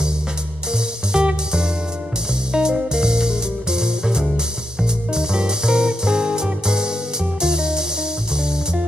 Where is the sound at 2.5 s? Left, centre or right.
Right.